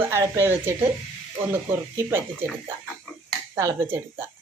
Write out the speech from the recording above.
അടുപ്പേ വെച്ചിട്ട് ഒന്ന് കുറുക്കി പറ്റിച്ചെടുക്കുക, തിളപ്പിച്ചെടുക്കുക.